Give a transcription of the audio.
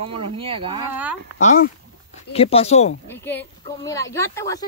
¿Cómo los niega? ¿Ah? ¿Qué pasó? Es que, mira, yo te voy a hacer.